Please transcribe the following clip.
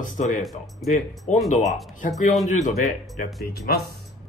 ストレートで、温度は140度でやっていきます。